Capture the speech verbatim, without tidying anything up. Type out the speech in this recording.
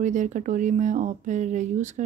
थोड़ी देर कटोरी में और फिर यूज़ कर।